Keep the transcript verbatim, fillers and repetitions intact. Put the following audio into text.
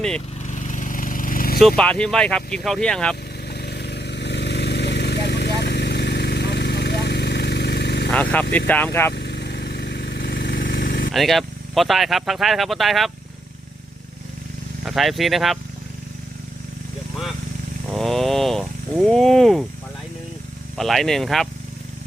นี่ สู้ป่าที่ไม่ครับ กินข้าวเที่ยงครับ เอาครับติดตามครับ อันนี้ครับพ่อใต้ครับทักทายครับพ่อใต้ครับ ทักทาย FC นะครับ เยี่ยมมาก โอ้ อู้ ปลาไหลหนึ่ง ปลาไหลหนึ่งครับ